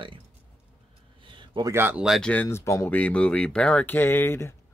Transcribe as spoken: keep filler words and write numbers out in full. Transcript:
Well, we got Legends, Bumblebee movie, Barricade.